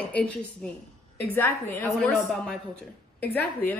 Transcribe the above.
It interests me. Exactly. And I want to know about my culture. Exactly. And